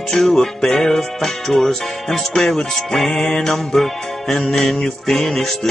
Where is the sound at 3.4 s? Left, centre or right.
Centre.